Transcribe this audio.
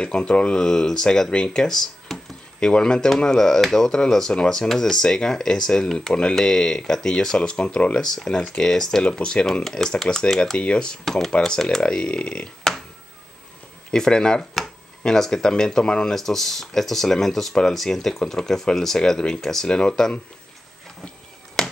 El control Sega Dreamcast. Igualmente, una de otras de las innovaciones de Sega es el ponerle gatillos a los controles, en el que este lo pusieron esta clase de gatillos como para acelerar y frenar, en las que también tomaron estos elementos para el siguiente control, que fue el de Sega Dreamcast. Si le notan,